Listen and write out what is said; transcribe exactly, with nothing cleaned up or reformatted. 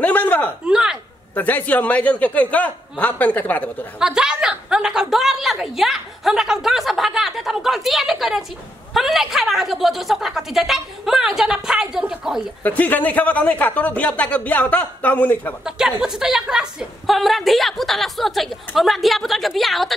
नहीं मानबह? नहीं। त जाइ छी हम माइजन के कहि के भात पानि कटवा देबो तोरा। हां जाउ ना, हमरा को डर लगैया, हमरा को गांव से भगा देत, हम गलती नहीं करे छी, हम नहीं खाएब अहाँ के बोझ, ओकरा कथी जेतै मां जना फाइ जन के कहैया। त ठीक है, नहीं खेबा त नहीं खा, तोरो धिया पुता के बियाह होता त हमहु नहीं खेबा। त के पूछतै एकरा से? हमरा धिया पुता ला सोचैया, हमरा धिया पुता के बियाह होता।